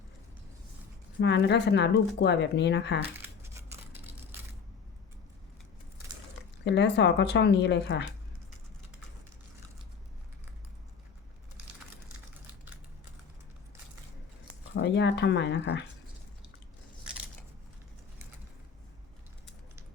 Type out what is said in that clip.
มาในลักษณะรูปกลวยแบบนี้นะคะ เสร็จแล้วสอดก็ช่องนี้เลยค่ะ ขออนุญาตทำใหม่นะคะ